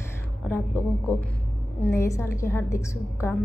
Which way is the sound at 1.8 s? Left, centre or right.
Centre.